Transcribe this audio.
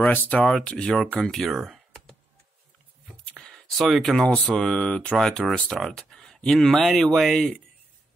Restart your computer. So you can also try to restart. In many way.